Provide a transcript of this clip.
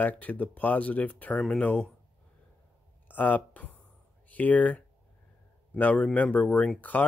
Back to the positive terminal up here. Now remember, we're in car.